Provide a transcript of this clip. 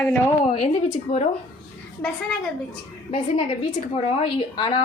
ஆகணும். எந்த பீச்சுக்கு போகிறோம்? பெசன்ட் நகர் பீச். பெசன்ட் நகர் பீச்சுக்கு போகிறோம். ஆனால்.